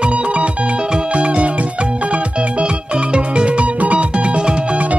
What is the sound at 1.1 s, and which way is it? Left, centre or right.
Music, right.